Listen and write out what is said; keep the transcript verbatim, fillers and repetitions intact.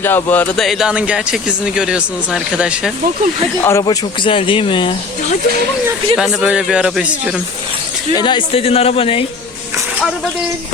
Ela bu arada Ela'nın gerçek yüzünü görüyorsunuz arkadaşlar. Bakın hadi. Araba çok güzel değil mi? Ya hadi oğlum ya. Ben de böyle bir araba istiyorum. Ela, istediğin araba ne? Araba değil.